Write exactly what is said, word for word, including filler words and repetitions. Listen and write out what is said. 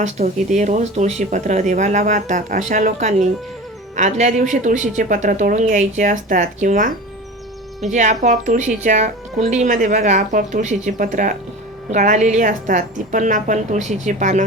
असतो की ते रोज तुळशीपत्र देवाला वाहतात. अशा लोकांनी आदल्या दिवशी तुळशीचे पत्र तोडून घ्यायचे असतात किंवा जे आपोआप तुळशीच्या कुंडीमध्ये बघा आपोआप तुळशीची पत्र गळालेली असतात, ती पण आपण तुळशीची पानं.